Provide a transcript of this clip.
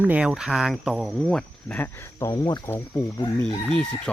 แนวทางต่องวดนะฮะต่องวดของปู่บุญมี